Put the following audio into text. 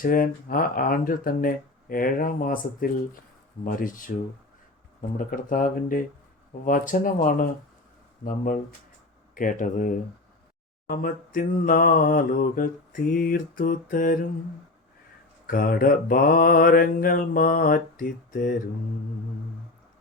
ആ ആണ്ടിൽ തന്നെ ഏഴാം മാസത്തിൽ മരിച്ചു. നമ്മുടെ കർത്താവിന്റെ വചനമാണ് നമ്മൾ കേട്ടത്. നാമത്തിൻ നാളുകൾ തീർത്തു തരും, കടഭാരങ്ങൾ മാറ്റിത്തരും.